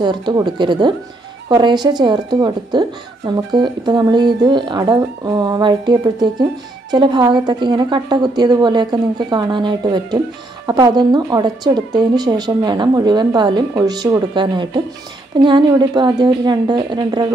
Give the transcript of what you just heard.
ചേർത്ത് കൊടുക്കരുത്. കുറേശ്ശെ ചേർത്ത് കൊടുത്ത് നമുക്ക് ഇപ്പോൾ നമ്മൾ ഇത് അട വഴറ്റിയപ്പോഴത്തേക്കും ചില ഭാഗത്തൊക്കെ ഇങ്ങനെ കട്ട കുത്തിയതുപോലെയൊക്കെ നിങ്ങൾക്ക് കാണാനായിട്ട് പറ്റും. അപ്പോൾ അതൊന്ന് ഉടച്ചെടുത്തതിന് ശേഷം വേണം മുഴുവൻ പാലും ഒഴിച്ചു കൊടുക്കാനായിട്ട്. അപ്പം ഞാനിവിടെ ഇപ്പോൾ ആദ്യം ഒരു 2-2.5.